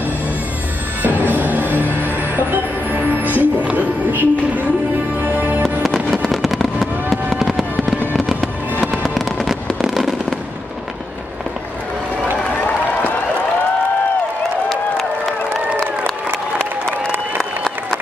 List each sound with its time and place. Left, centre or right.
1.0 s music: right
5.6 s music: centre
6.2 s fireworks: centre
8.8 s fireworks: centre
14.7 s a sound: centre